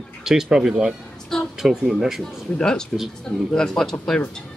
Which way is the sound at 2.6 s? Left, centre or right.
Centre.